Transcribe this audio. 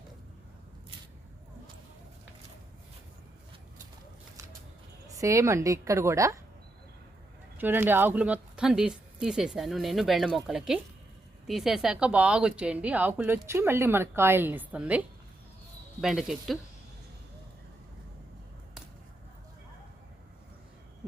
Same అండి ఇక్కడ కూడా చూడండి, ఆకులు మొత్తం తీసేసాను నేను బెండ మొక్కలకి. తీసేసాక బాగా వచ్చేయండి ఆకులు వచ్చి మళ్ళీ మనకు కాయల్ని ఇస్తుంది బెండ చెట్టు.